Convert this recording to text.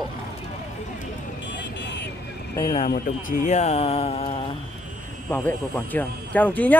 Đây là một đồng chí bảo vệ của quảng trường. Chào đồng chí nhé.